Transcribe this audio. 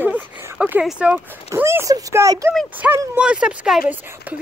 Okay, so please subscribe. Give me 10 more subscribers.